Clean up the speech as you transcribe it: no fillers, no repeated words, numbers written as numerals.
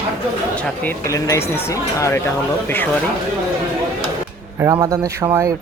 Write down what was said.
সাথে plain rice নিছি, আর এটা হলো পেশোয়ারি। রামাদানের সময়।